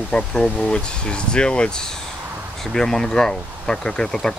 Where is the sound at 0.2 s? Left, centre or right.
Centre.